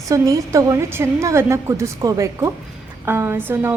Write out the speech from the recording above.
So ನೀರು ತೊಗೊಂಡು ಚೆನ್ನಾಗಿ ಅದನ್ನ ಕುದಿಸ್ಕೋಬೇಕು. ಸೊ ನಾವು.